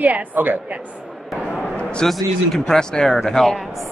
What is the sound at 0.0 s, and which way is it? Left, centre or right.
Speech, right.